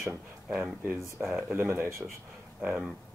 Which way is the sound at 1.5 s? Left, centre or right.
Right.